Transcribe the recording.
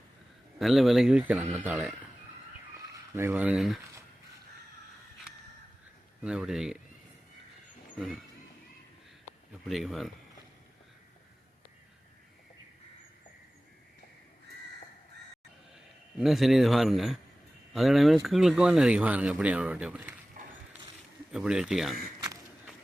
நல்ல விலைக்கு விற்கிறாங்க கத்தாழை. என்ன பாருங்க, என்ன என்ன எப்படி இருக்கு? எப்படி இருக்கு பாருங்க. என்ன தெரியுது பாருங்க. அதோட மேலே கீழுக்கு வந்து இருக்கு பாருங்க. எப்படி அவரோட எப்படி எப்படி வச்சுக்காங்க.